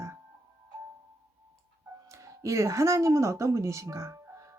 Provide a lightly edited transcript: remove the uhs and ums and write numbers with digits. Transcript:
1. 하나님은 어떤 분이신가?